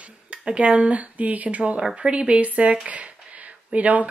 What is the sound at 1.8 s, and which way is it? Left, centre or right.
Speech, right.